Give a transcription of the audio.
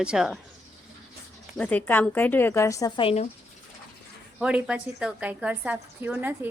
છે બધું કામ કર્યું એ ઘર સફાઈનું. હોળી પછી તો કાંઈ ઘર સાફ થયું નથી.